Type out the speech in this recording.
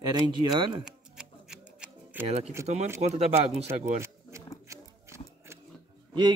Era indiana. Ela que tá tomando conta da bagunça agora. E aí,